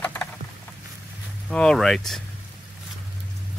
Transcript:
All right.